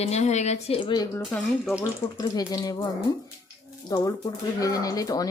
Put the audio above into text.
নেওয়া হয়ে গেছে। এবার এগুলোকে আমি ডবল কোট করে ভেজে নেব। আমি ডবল কোট করে ভেজে নিলে এটা অনেক।